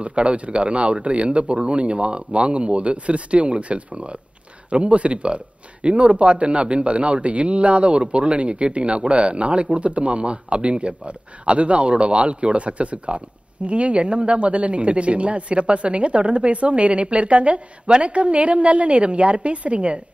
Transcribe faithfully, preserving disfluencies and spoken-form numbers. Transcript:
கடை வச்சிருக்காருன்னா அவர்கிட்ட எந்த பொருளும் நீங்க வா வாங்கும்போது சிரிச்சிட்டே உங்களுக்கு சேல்ஸ் பண்ணுவார், ரொம்ப சிரிப்பார். இன்னொரு பார்ட் என்ன அப்படின்னு பார்த்தீங்கன்னா, அவர்கிட்ட இல்லாத ஒரு பொருளை நீங்க கேட்டீங்கன்னா கூட நாளை கொடுத்துட்டுமாமா அப்படின்னு கேட்பாரு. அதுதான் அவரோட வாழ்க்கையோட சக்சஸுக்கு காரணம். இங்கேயும் எண்ணம் தான் முதல்ல நிக்குது இல்லைங்களா? சிறப்பா சொன்னீங்க. தொடர்ந்து பேசுவோம். நேர இணைப்புல இருக்காங்க. வணக்கம், நேரம் நல்ல நேரம், யார் பேசுறீங்க?